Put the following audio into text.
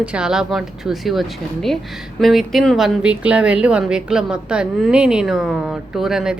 చాలా బాగుంటుంది, చూసి వచ్చండి. మేము వితిన్ 1 వీక్లో వెళ్ళి 1 వీక్లో మొత్తం అన్నీ నేను టూర్ అనేది.